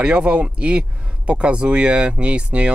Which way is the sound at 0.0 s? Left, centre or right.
Right.